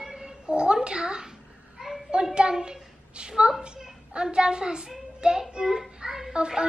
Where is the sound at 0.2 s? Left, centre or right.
Right.